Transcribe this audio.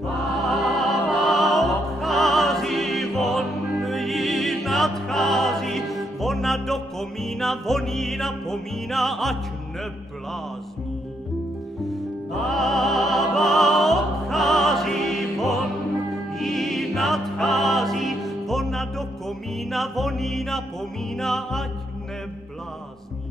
Bába obchází, on jí nadchází, ona do komína, on jí napomíná, ať neblázní. Bába obchází, on jí nadchází, ona do komína, on jí napomíná, ať neblázní.